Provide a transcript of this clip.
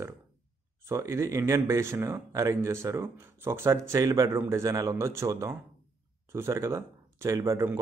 So ఇది Indian basin arrange చేశారు. So ఒకసారి child bedroom design ఎలా ఉందో చూద్దాం. చూసారు కదా, చైల్డ్ బెడ్రూమ్.